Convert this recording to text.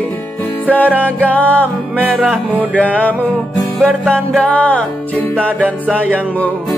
Seragam merah mudamu bertanda cinta dan sayangmu.